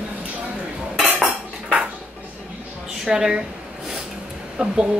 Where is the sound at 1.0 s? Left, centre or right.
Right.